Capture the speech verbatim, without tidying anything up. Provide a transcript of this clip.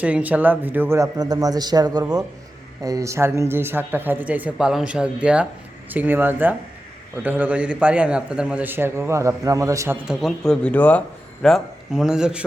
ইনশাল্লাহ ভিডিও করে আপনাদের মাঝে শেয়ার করব। এই শারমিন যে শাকটা খাইতে চাইছে, পালং শাক দেয়া চিংড়ি মাছ দেয়া, ওটা হলো যদি পারি আমি আপনাদের মাঝে শেয়ার করবো। আর আপনারা আমাদের সাথে থাকুন, পুরো ভিডিওটা মনোযোগ।